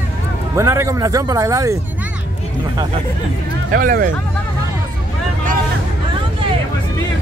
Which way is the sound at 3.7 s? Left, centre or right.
Right.